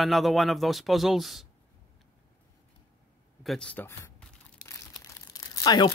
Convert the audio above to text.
Another one of those puzzles. Good stuff. I hope